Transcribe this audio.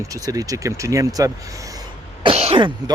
Czy Syryjczykiem, czy Niemcem. Do